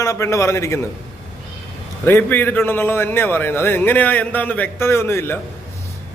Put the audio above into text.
ആ പെണ്ണ് പറഞ്ഞിരിക്കുന്നത്. റേപ്പ് ചെയ്തിട്ടുണ്ടെന്നുള്ളത് തന്നെയാണ് പറയുന്നത്. അത് എങ്ങനെയാ എന്താന്ന് വ്യക്തതയൊന്നുമില്ല.